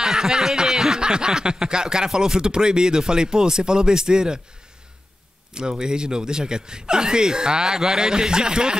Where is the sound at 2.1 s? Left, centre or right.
Centre.